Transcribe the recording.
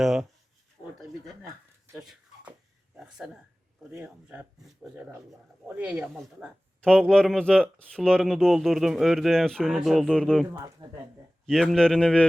Ya. Orada bir tane dur. Baksana. Görüyor musun Rabbim güzel Allah'ım. Oraya yamuldular. Tavuklarımıza sularını doldurdum. Ördeğin suyunu doldurdum. Akşam su altına ben de. Yemlerini verdim.